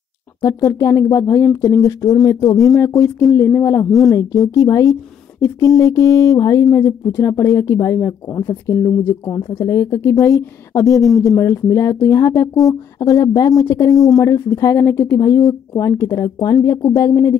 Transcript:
Cut करके आने के बाद भाई हम चलेंगे स्टोर में। तो अभी मैं कोई स्किन लेने वाला हूँ नहीं, क्योंकि भाई स्किन लेके भाई मुझे पूछना पड़ेगा कि भाई मैं कौन सा स्किन लूँ, मुझे कौन सा चलेगा, क्योंकि भाई अभी अभी मुझे मेडल्स मिला है। तो यहाँ पे आपको अगर आप बैग में चेक करेंगे वो मेडल्स दिखाएगा नहीं, क्योंकि भाई वो कॉइन की तरह कॉइन भी आपको बैग में नहीं।